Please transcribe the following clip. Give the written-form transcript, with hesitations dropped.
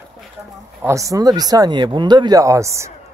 Aslında bir saniye, bunda bile az.